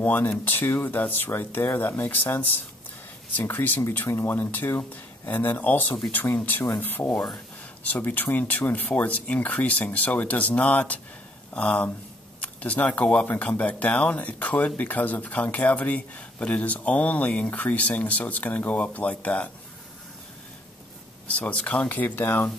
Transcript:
1 and 2, that's right there, that makes sense. It's increasing between 1 and 2, and then also between 2 and 4. So between 2 and 4, it's increasing. So it does not go up and come back down. It could because of concavity, but it is only increasing, so it's going to go up like that. So it's concave down.